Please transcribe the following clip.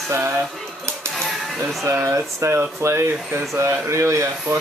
This style of play because really.